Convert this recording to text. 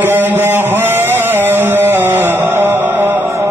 دحاها.